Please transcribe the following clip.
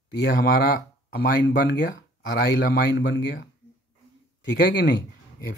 तो यह हमारा अमाइन बन गया, अराइल अमाइन बन गया, ठीक है कि नहीं। ये।